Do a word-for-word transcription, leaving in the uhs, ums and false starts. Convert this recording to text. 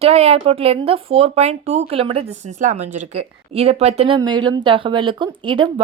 ஏர்போர்ட்லேருந்து four point two kilometre டிஸ்டன்ஸில் அமைஞ்சிருக்கு. இதை பற்றின மேலும் தகவலுக்கும் இடம்.